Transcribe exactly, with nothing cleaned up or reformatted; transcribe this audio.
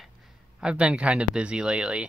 I've been kind of busy lately.